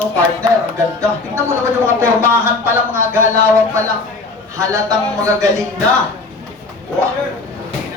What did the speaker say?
Partner, ang ganda. Tingnan mo naman yung mga pormahan pa lang, mga galawan pa lang. Halatang magagaling na. Wow.